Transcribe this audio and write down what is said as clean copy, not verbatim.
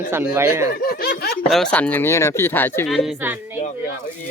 สั่นไว้อะ แล้วสั่นอย่างนี้นะ พี่ถ่ายคลิปอย่างนี้ สั่นในเครื่อง